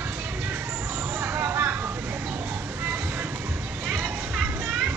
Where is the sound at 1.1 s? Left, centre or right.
Right.